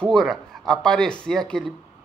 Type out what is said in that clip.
Fura, aparecer aquele.